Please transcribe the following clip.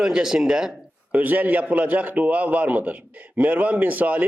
Öncesinde özel yapılacak dua var mıdır? Mervan bin Salim.